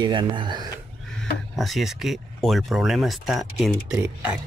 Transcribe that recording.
Llega nada. Así es que o el problema está entre